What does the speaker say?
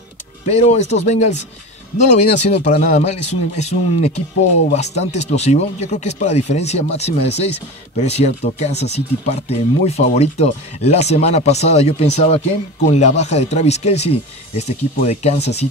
Pero estos Bengals no lo vienen haciendo para nada mal. Es un equipo bastante explosivo. Yo creo que es para diferencia máxima de 6. Pero es cierto, Kansas City parte muy favorito. La semana pasada yo pensaba que con la baja de Travis Kelce, este equipo de Kansas City